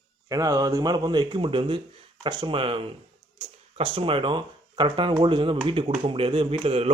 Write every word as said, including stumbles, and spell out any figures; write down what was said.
ஏன்னா அதுக்கு மேலே வந்து எக்யூப்மெண்ட் வந்து கஷ்டமாக கஷ்டமாயிடும். கரெக்டான வோல்டேஜ் வந்து நம்ம வீட்டுக்கு கொடுக்க முடியாது. வீட்டில்.